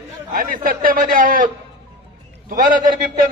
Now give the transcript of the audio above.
आम्ही सत्तेमध्ये आहोत. तुम्हाला जर बिबट्या.